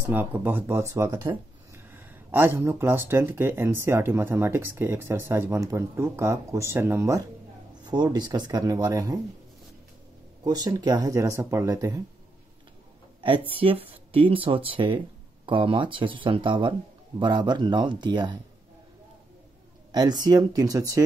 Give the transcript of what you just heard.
में आपका बहुत बहुत स्वागत है। आज हम लोग क्लास 10th के NCERT mathematics के एक्सरसाइज 1.2 का question number 4 discuss करने वाले हैं। क्वेश्चन क्या है जरा सा पढ़ लेते हैं। HCF 306, 657 बराबर 9 दिया है। LCM 306।